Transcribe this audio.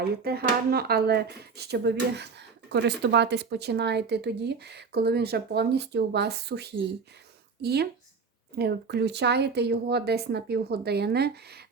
Гарно, але щоб ви користуватись починаєте тоді, коли він вже повністю у вас сухий. І включаєте його десь на півгодини.